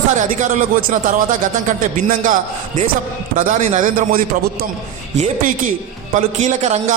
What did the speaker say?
అధికారంలోకి వచ్చిన తర్వాత గతం కంటే భిన్నంగా దేశ ప్రధాని నరేంద్ర మోదీ ప్రభుత్వం ఏపీకి పలు కీలక రంగాల.